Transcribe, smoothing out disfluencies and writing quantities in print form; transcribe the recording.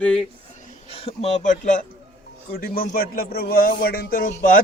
మా పట్ల, కుటుంబం పట్ల ప్రభా వాడు ఎంతో బాధ.